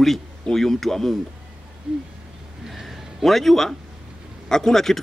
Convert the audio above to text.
Huyu mtu wa Mungu. Unajua hakuna kitu.